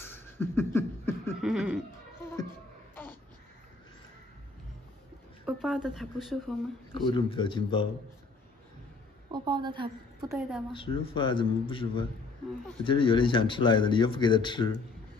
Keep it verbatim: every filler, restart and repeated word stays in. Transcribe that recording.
嗯。我抱着他不舒服吗？各种表情包。我抱着他不对的吗？舒服啊，怎么不舒服？嗯。我就是有点想吃奶的，你又不给他吃。